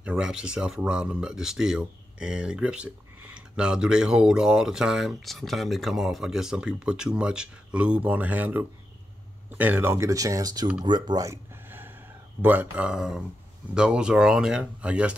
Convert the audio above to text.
and wraps itself around the steel and it grips it. Now, do they hold all the time? Sometimes they come off. I guess some people put too much lube on the handle and it don't get a chance to grip right. But those are on there. I guess.